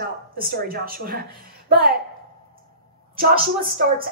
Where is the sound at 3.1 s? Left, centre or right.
Right.